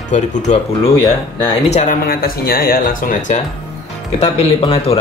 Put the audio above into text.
2020 ya. Nah, ini cara mengatasinya ya, langsung aja kita pilih pengaturan.